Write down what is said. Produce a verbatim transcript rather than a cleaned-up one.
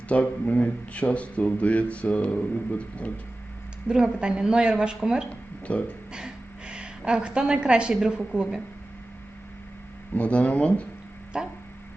Так, мені часто вдається відбити пенальті. Друге питання. Нойер ваш кумир? Так. А хто найкращий друг у клубі? На даний момент? Так.